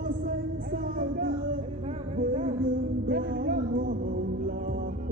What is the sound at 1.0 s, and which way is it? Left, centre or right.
Music, right.